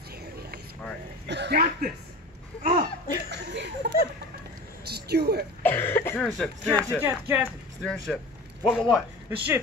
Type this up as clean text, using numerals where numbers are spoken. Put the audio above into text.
All right. You got this! Just do it. Steering ship, steering ship. Captain, Captain, Captain. Steering ship. What? The ship.